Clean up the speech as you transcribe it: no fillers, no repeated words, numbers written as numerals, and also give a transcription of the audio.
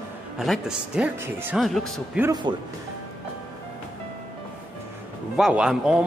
I like the staircase, huh? It looks so beautiful. Wow, I'm